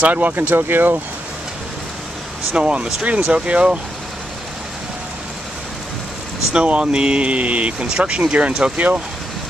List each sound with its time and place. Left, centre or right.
0.0 s speech: right
2.5 s speech: right
6.5 s speech: right